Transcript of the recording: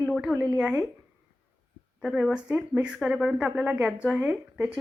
Low ठेवलेली आहे. तर व्यवस्थित मिक्स करेपर्यंत आपल्याला गॅस जो आहे त्याची.